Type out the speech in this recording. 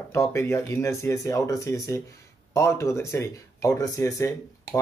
Top area, inner CSA, outer CSA, all together. Sorry, outer CSA,